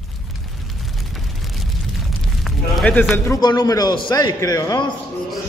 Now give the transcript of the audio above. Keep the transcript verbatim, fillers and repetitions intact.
Este es el truco número seis, creo, ¿no?